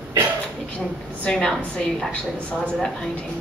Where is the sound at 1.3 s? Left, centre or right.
Centre.